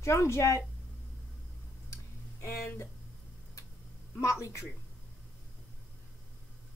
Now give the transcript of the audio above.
Joan Jett and Motley Crue.